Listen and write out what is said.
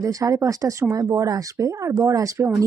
5:30টার সময় বর আসবে, আর বর আসবে অনেক।